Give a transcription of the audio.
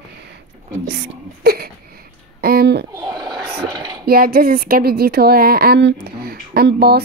Yeah, this is Skibidi Toilet. I'm boss.